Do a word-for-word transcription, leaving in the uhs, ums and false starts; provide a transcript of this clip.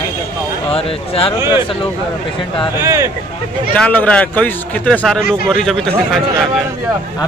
और चारों तरफ से लोग पेशेंट आ रहे हैं। क्या लग रहा है, कई कितने सारे लोग मरीज अभी तक दिखा चुके हैं?